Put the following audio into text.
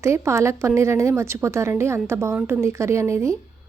పాలక్ పన్నీర్ అనేది మర్చిపోతారండి, అంత బాగుంటుంది ఈ కర్రీ అనేది.